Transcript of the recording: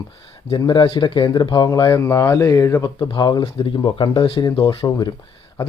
ജന്മരാശിയുടെ കേന്ദ്രഭാവങ്ങളായ 4, 7, 10 ഭാവങ്ങൾ സഞ്ചരിക്കുമ്പോൾ കണ്ടകശനിയും ദോഷവും വരും.